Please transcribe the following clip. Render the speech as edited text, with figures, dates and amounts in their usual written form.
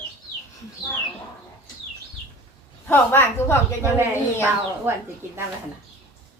ท้องว่างคือท้องจะยัง มาแม่ มี เบาอ้วนจะกินได้ไหมนะ